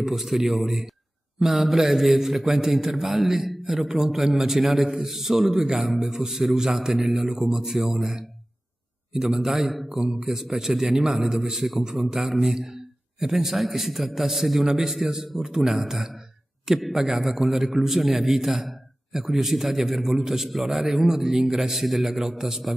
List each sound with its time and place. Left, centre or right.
0.0 s a man's voice: centre
9.8 s a man's voice: centre